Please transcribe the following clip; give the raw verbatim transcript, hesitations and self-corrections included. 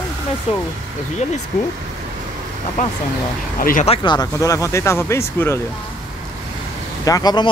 Começou. Eu vi ali escuro. Tá passando, eu acho. Ali já tá claro. Quando eu levantei tava bem escuro ali, ó. Tem uma cobra.